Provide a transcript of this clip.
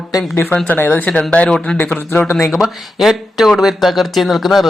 Difference ആണ്. ഏകദേശം 2000 വോട്ടിന്റെ ഡിഫറൻസിലോട്ട് നീങ്ങുമ്പോൾ ഏറ്റവും ഒടുവിൽ തകർച്ചയിൽ നിൽക്കുന്ന.